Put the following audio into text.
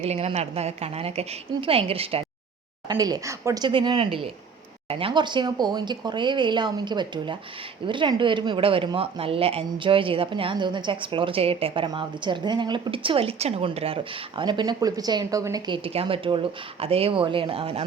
ഇങ്ങനെ നടന്നൊക്കെ കാണാനൊക്കെ എനിക്ക് ഭയങ്കര ഇഷ്ടമാണ്. കണ്ടില്ലേ, പൊട്ടിച്ച് തിന്നണ കണ്ടില്ലേ? ഞാൻ കുറച്ച് കഴിയുമ്പോൾ പോകും. എനിക്ക് കുറേ വെയിലാവുമ്പോൾ എനിക്ക് പറ്റില്ല. ഇവർ രണ്ടുപേരും ഇവിടെ വരുമ്പോൾ നല്ല എൻജോയ് ചെയ്ത്. അപ്പോൾ ഞാൻ എന്താണെന്ന് വെച്ചാൽ എക്സ്പ്ലോർ ചെയ്യട്ടെ പരമാവധി. ചെറുതിനെ ഞങ്ങൾ പിടിച്ച് വലിച്ചാണ് കൊണ്ടുവരാറ്. അവനെ പിന്നെ കുളിപ്പിച്ച് കഴിഞ്ഞിട്ടോ പിന്നെ കയറ്റിക്കാൻ പറ്റുള്ളൂ. അതേപോലെയാണ് അവൻ.